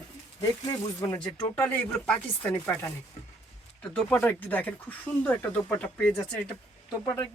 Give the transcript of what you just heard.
দেখলেই বুঝবেন না যে টোটালি এগুলো পাকিস্তানি প্যাটার্নে। এটা দোপাটা একটু দেখেন, খুব সুন্দর একটা দোপাটা পেয়ে যাচ্ছে। এটা দোপাটা।